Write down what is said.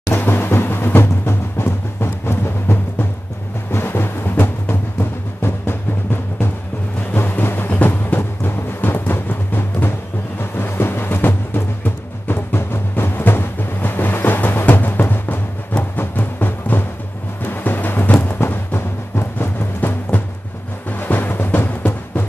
(no speech)